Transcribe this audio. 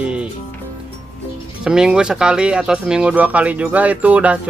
Seminggu sekali atau seminggu dua kali juga itu udah.